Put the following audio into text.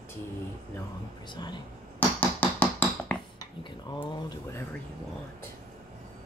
T. Nong presiding. You can all do whatever you want.